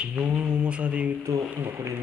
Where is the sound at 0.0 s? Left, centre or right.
Centre.